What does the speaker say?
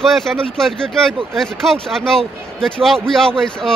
Class, I know you played a good game, but as a coach, I know that we always